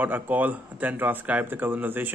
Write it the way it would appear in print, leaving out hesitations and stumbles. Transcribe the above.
A call, then transcribe the conversation.